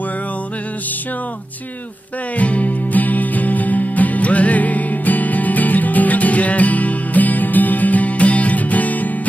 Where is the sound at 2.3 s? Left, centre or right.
Left.